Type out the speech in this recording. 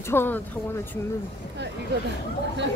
저는 저번에 죽는. 아, 이거다.